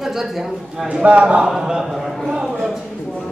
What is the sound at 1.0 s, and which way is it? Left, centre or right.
Speech, right.